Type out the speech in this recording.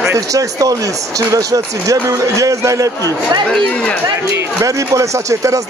Z tych trzech stolic, czy we Szwecji, gdzie jest najlepiej? W Berlinie. Berlin polecacie. Teraz.